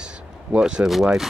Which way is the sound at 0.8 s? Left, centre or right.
Centre.